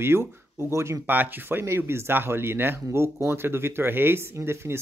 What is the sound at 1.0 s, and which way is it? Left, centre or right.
Speech, right.